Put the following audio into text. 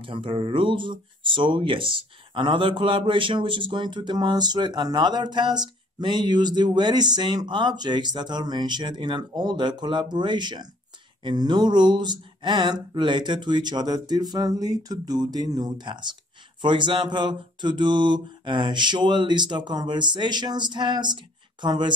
Temporary rules. So yes, another collaboration which is going to demonstrate another task may use the very same objects that are mentioned in an older collaboration in new rules and related to each other differently to do the new task. For example, to do show a list of conversations task,